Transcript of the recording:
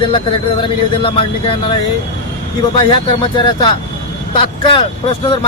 Collector दादा मी निवेदनला मागणी करणार आहे की बाबा ह्या कर्मचाऱ्याचा तात्काळ प्रश्न जर.